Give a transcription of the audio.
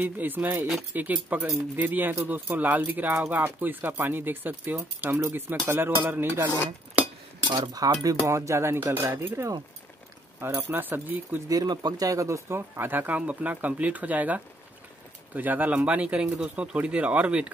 इसमें एक एक एक पक दे दिए हैं तो दोस्तों लाल दिख रहा होगा आपको, इसका पानी देख सकते हो। हम लोग इसमें कलर वलर नहीं डाले हैं और भाप भी बहुत ज़्यादा निकल रहा है, देख रहे हो। और अपना सब्जी कुछ देर में पक जाएगा दोस्तों, आधा काम अपना कंप्लीट हो जाएगा। तो ज़्यादा लंबा नहीं करेंगे दोस्तों, थोड़ी देर और वेट।